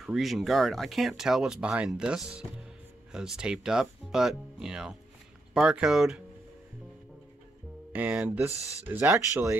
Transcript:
Parisian Guard. I can't tell what's behind this. It's taped up, but, you know, barcode. And this is actually